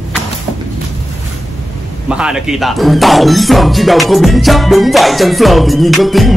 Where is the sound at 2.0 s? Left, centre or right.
Centre.